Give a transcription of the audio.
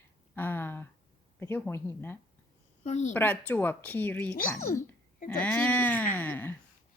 ไปเที่ยวหัวหินนะ หัวหิน ประจวบคีรีขันธ์ ประจวบคีรีขันธ์